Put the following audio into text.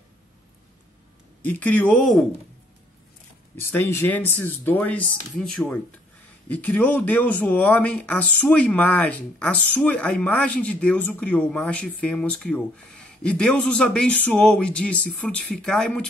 E criou, está em Gênesis 2, 28. E criou Deus o homem à sua imagem, a imagem de Deus o criou, macho e fêmea os criou. E Deus os abençoou e disse: frutificai e multiplicai.